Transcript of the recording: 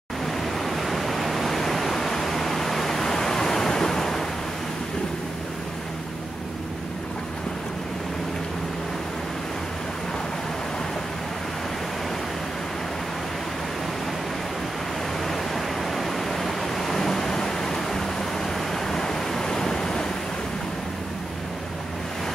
(no speech)